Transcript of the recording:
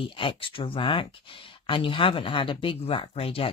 extra rack and you haven't had a big rack raid yet,